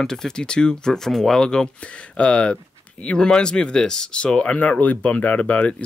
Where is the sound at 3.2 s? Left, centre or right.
Centre.